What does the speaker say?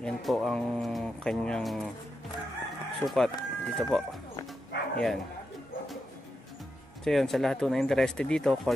Yan po ang kanyang sukat dito po. Yan. So yun, sa lahat po na interested dito, call.